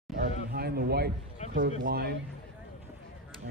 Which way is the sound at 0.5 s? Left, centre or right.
Right.